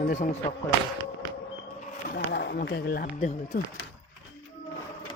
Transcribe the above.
আমাদের সঙ্গে শখ করা। দাঁড়াও, আমাকে আগে লাভতে হবে তো।